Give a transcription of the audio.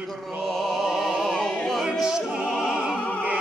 Grauen Stunde.